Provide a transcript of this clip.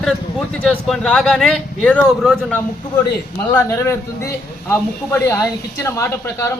పూర్తి చేసుకొని రాగానే ఏదో ఒక రోజు నా ముక్కుబడి మళ్ళా నెరవేరుతుంది. ఆ ముక్కుబడి ఆయనకిచ్చిన మాట ప్రకారం.